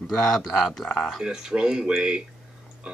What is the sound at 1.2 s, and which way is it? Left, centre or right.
Speech, centre.